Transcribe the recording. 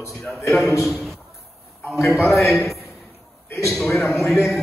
Velocidad de la luz, aunque para él esto era muy lento.